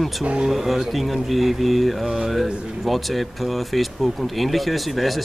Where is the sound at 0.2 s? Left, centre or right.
Right.